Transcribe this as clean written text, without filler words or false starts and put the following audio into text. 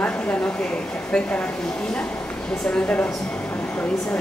¿No? Que afecta a la Argentina, especialmente a las provincias.